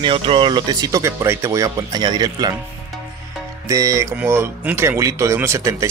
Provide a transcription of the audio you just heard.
Otro lotecito que por ahí te voy a añadir el plan, de como un triangulito de unos 75.